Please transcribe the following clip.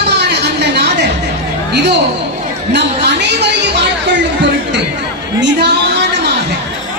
அந்த நாதர் இதோ நம் அனைவரையும் ஆட்கொள்ளும் பொருட்டு நிதானமாக.